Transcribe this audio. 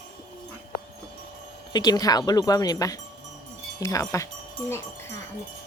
ไปกินข้าวบ่ลูกว่าวันนี้ปะ กินข้าวปะ แม่ขาวแม่